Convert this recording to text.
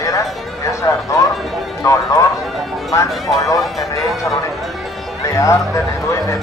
Es ardor, dolor, mal olor que le echa la orina. Le arde, le duele.